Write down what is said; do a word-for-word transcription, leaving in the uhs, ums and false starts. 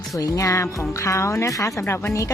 สวยงามของเขานะคะสำหรับวันนี้